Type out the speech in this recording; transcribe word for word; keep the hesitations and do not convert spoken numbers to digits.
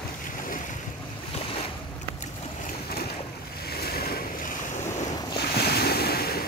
(no speech)